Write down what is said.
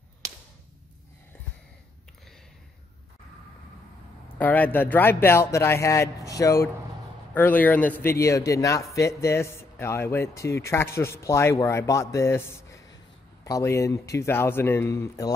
All right, the drive belt that I had showed earlier in this video did not fit this. I went to Tractor Supply where I bought this probably in 2011.